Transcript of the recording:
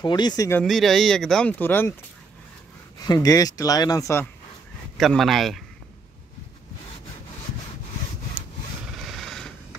थोड़ी सी गंदी रही एकदम तुरंत गेस्ट लाए ना सा कन मनाए।